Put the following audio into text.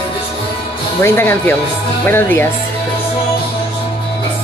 Bonita canción. Buenos días.